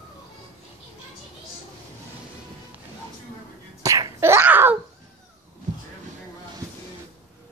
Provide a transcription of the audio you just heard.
Ow!